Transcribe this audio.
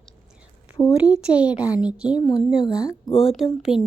పూరీ చేయడానికి ముందుగా గోధుమ పిండి.